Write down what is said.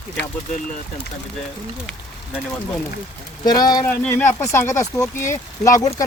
त्याबद्दल त्यांचा मी धन्यवाद मानतो. तर नेहमी आपण सांगत असतो की लागवड.